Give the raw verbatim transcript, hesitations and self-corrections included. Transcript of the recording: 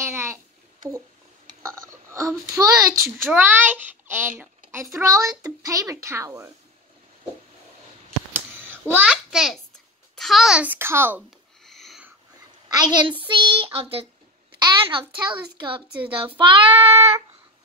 And I put it to dry and I throw it the paper towel. What this? Telescope. I can see of the end of telescope to the far.